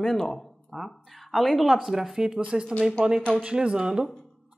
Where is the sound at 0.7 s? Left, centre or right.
Centre.